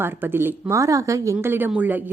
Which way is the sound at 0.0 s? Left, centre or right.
Centre.